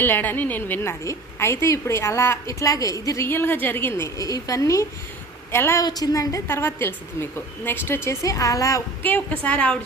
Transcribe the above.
వెళ్ళాడని నేను విన్నది. అయితే ఇప్పుడు అలా ఇట్లాగే ఇది రియల్గా జరిగింది. ఇవన్నీ ఎలా వచ్చిందంటే తర్వాత తెలుస్తుంది మీకు. నెక్స్ట్ వచ్చేసి అలా ఒకే ఒక్కసారి ఆవిడ.